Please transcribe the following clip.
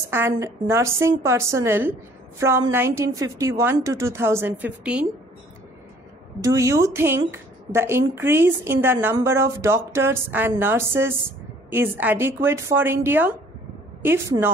And nursing personnel from 1951 to 2015? Do you think the increase in the number of doctors and nurses is adequate for India? If not,